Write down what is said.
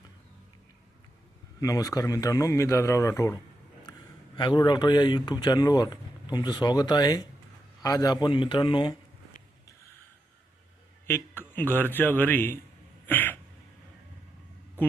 नमस्कार मित्रांनो, मी Dadarao Rathod, agro doctor या यूट्यूब चॅनलवर तुमचं स्वागत आहे. आज आपण मित्रांनो एक घरच्या घरी.